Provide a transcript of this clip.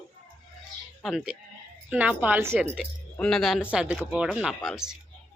అంతే నా పాలసీ, అంతే. ఉన్నదాన్ని సర్దుకుపోవడం నా పాలసీ.